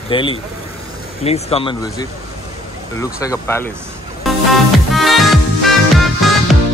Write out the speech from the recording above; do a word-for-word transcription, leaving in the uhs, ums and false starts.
Delhi. Please come and visit. It looks like a palace.